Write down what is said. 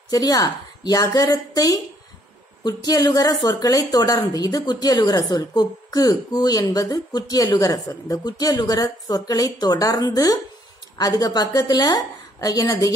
சரியா? யகரத்தை குற்றியலுகர சொற்களை தொடர்ந்து, இது குற்றியலுகர சொல், கொக்கு, கு என்பது குற்றியலுகர சொல். இந்த குற்றியலுகர சொற்களை தொடர்ந்து அதுக்கு பக்கத்துல எனது?